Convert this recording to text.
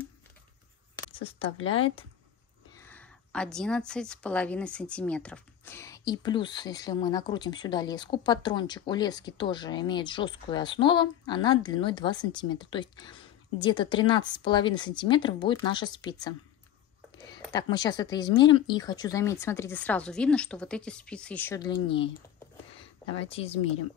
Составляет 11,5 сантиметров. И плюс, если мы накрутим сюда леску, патрончик у лески тоже имеет жесткую основу, она длиной 2 сантиметра. То есть где-то 13,5 сантиметров будет наша спица. Так, мы сейчас это измерим. И хочу заметить, смотрите, сразу видно, что вот эти спицы еще длиннее. Давайте измерим.